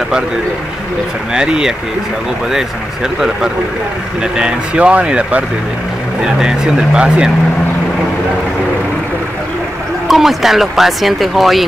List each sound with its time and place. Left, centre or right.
1.3 s speech: centre
4.2 s speech: centre
10.0 s speech: centre